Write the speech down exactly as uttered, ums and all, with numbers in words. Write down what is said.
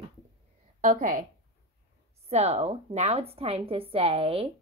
Okay, so now it's time to say.